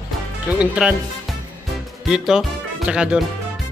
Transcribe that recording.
Yung entrance dito at saka doon.